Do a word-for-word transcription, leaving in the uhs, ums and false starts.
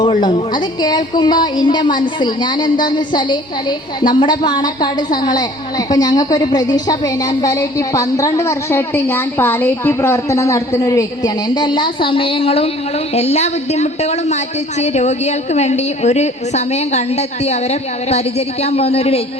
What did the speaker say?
പോവുള്ളൂ. അത് കേൾക്കുമ്പോൾ എന്റെ മനസ്സിൽ ഞാൻ എന്താന്ന് വെച്ചാൽ, നമ്മുടെ പാണക്കാട് സംങ്ങളെ ഇപ്പൊ ഞങ്ങൾക്കൊരു പ്രതീക്ഷ pain and palliative പന്ത്രണ്ട് വർഷമായിട്ട് ഞാൻ പാലിയേറ്റീവ് പ്രവർത്തനം നടത്തുന്ന ഒരു വ്യക്തിയാണ്. എന്റെ എല്ലാ സമയങ്ങളും എല്ലാ ബുദ്ധിമുട്ടുകളും മാറ്റിച്ച് രോഗികൾക്ക് വേണ്ടി ഒരു സമയം കണ്ടെത്തി അവരെ പരിചരിക്കാൻ പോകുന്ന ഒരു വ്യക്തി.